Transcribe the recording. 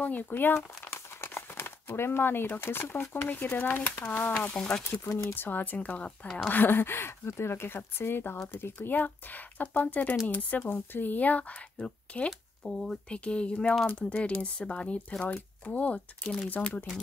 이고요. 오랜만에 이렇게 수분 꾸미기를 하니까 뭔가 기분이 좋아진 것 같아요. 이것도 이렇게 같이 넣어드리고요. 첫 번째로는 린스 봉투예요. 이렇게 뭐 되게 유명한 분들 린스 많이 들어있고 두께는 이 정도.